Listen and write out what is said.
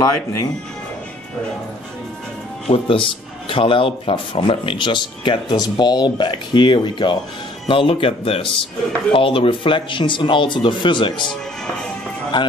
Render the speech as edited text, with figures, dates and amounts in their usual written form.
Lightning with this Kallel platform. Let me just get this ball back. Here we go. Now look at this. All the reflections and also the physics. And